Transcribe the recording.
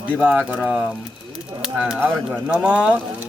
দিবাকরম। হ্যাঁ, আবার একবার নম।